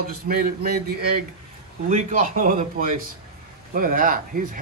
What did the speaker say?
Just made the egg leak all over the place. Look at that. He's